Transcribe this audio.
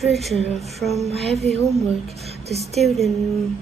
Pressure from heavy homework, the student.